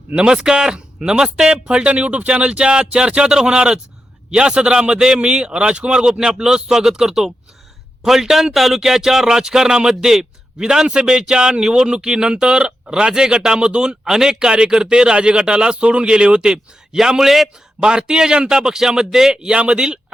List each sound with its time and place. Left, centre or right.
0.2 s a man's voice: right
17.7 s a man's voice: right